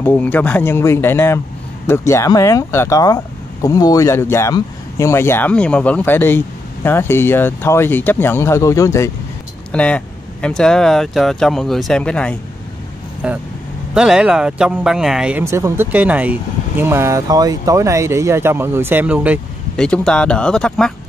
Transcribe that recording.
Buồn cho ba nhân viên Đại Nam được giảm án là có, cũng vui là được giảm, nhưng mà giảm nhưng mà vẫn phải đi. Đó, thì thôi thì chấp nhận thôi cô chú anh chị. Nè, em sẽ cho mọi người xem cái này. Tới lẽ là trong ban ngày em sẽ phân tích cái này, nhưng mà thôi tối nay để cho mọi người xem luôn đi, để chúng ta đỡ có thắc mắc.